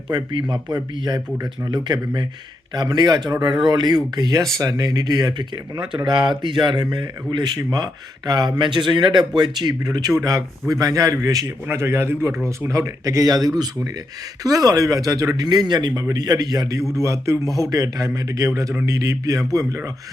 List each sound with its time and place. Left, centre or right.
0.1 s a man's voice: right
3.4 s speech: right
4.5 s speech: right
6.4 s speech: right
10.2 s speech: right
11.7 s a man's voice: right
15.4 s speech: right
16.0 s speech: right
16.9 s speech: right